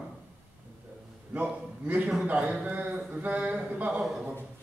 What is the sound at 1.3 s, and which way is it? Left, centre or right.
A man's voice, right.